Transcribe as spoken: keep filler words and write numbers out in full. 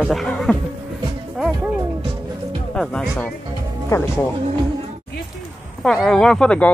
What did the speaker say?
Okay. That's nice though. Kinda cool. All right, one for the go.